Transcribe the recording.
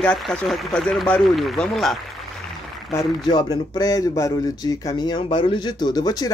Gato e cachorro aqui fazendo barulho. Vamos lá. Barulho de obra no prédio, barulho de caminhão, barulho de tudo. Eu vou tirar.